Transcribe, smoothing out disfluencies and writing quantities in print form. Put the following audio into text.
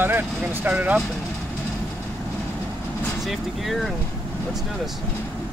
About it. We're going to start it up and safety gear, and let's do this.